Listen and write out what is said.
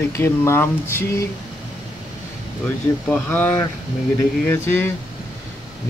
থেকে নামছি, ওই যে পাহাড় মেঘে ঢেকে গেছে।